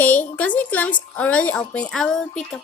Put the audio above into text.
Okay, because the claim is already open, I will pick up.